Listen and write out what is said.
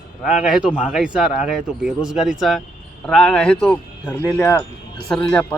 राग आहे तो महागाईचा, राग आहे तो बेरोजगारीचा, राग आहे तो घसरलेल्या.